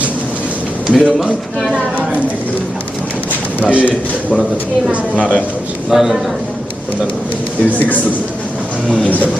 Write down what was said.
మీరమ్మా? నారాయణ. నారాయణ. ఇది 6.